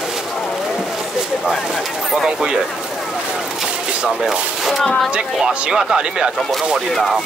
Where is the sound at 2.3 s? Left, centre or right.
Centre.